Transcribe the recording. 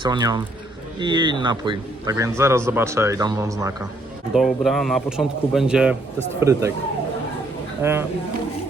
Onion i napój. Tak więc zaraz zobaczę i dam wam znaka. Dobra, na początku będzie test frytek.